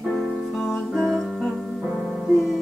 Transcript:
For love.